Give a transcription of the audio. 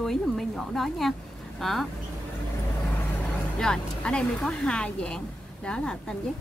Ý giùm My nhổ đó nha. Đó. Rồi, ở đây My có hai dạng, đó là tam giác.